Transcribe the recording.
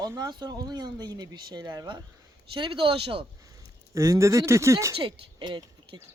Ondan sonra onun yanında yine bir şeyler var. Şöyle bir dolaşalım. Elinde de Şunu bir güzel kekik. çek. Evet, bu kekik.